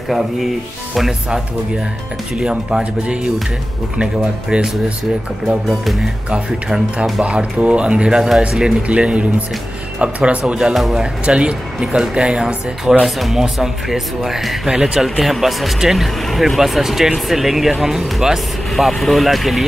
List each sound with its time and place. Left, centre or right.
2.3 s speech: centre
5.7 s speech: centre
6.3 s speech: centre
10.7 s speech: centre
11.2 s speech: right
13.0 s speech: centre